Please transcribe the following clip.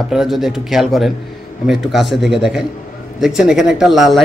আপনারা যদি একটু খেয়াল করেন, আমি একটু কাছে দিকে দেখাই, দেখছেন এখানে একটা লাল লাইন।